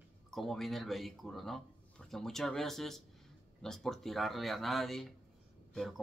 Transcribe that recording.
cómo viene el vehículo, ¿no? Porque muchas veces no es por tirarle a nadie, pero